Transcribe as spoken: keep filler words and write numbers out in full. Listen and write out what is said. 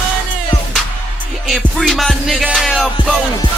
And free my nigga Elbow.